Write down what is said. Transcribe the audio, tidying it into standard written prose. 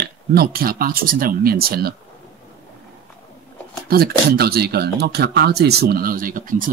Nokia 8出现在我们面前了。大家看到这个 Nokia 8，这一次我拿到的这个评测。